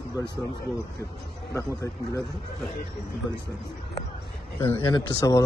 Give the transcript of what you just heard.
Futbolistlarimiz gol urib ketdi. Rahmat aytgim keladi futbolistlarimizga. Yana bitta savol.